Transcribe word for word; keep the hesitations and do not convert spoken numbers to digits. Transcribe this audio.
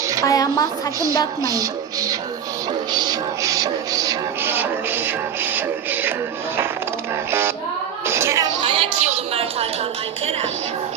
Ayağıma sakın bakmayın. Kerem, dayak yiyordum Mert Hakan'dan Kerem.